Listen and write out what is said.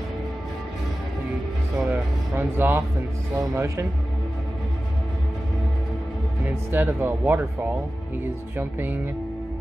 He sort of runs off in slow motion. And instead of a waterfall, he is jumping.